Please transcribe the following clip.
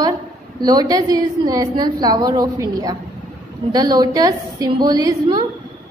Lotus is national flower of India. The lotus symbolism.